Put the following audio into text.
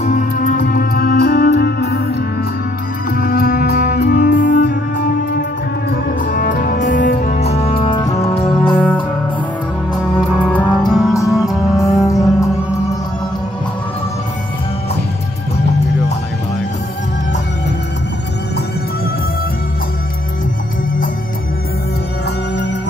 প্রচুর ভিডিও বানাই মারা এখানে।